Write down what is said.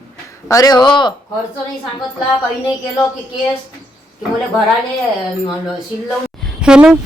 अरे हो. खर्च नाही सांगितला, काही नाही केलं की केस की मला घराले शिल्लक. Hello.